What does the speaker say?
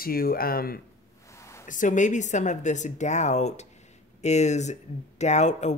So maybe some of this doubt is doubt